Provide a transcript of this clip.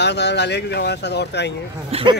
डालिए क्योंकि हमारे साथ औरतें आई हैं।